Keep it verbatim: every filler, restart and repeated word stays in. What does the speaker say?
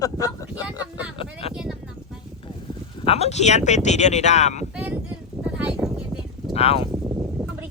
เขาก็เขียนนำๆไปเลยเขียนนำๆไป อ่ะมึงเขียนเป็นตีเดียวนี่ดาม เป็นภาษาไทยเขาเขียนเป็น เอา เขาไม่ได้